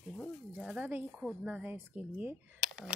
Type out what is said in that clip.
हूँ। ज़्यादा नहीं खोदना है इसके लिए।